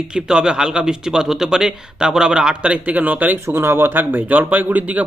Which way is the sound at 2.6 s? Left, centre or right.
Right.